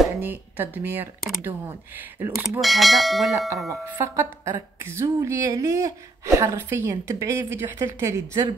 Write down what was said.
يعني تدمير الدهون. الأسبوع هذا ولا أروع، فقط ركزوا لي عليه حرفيا، تبعي الفيديو حتى التالي. تزربي.